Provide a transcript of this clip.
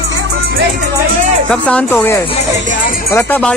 सब शांत हो गए और लगता है।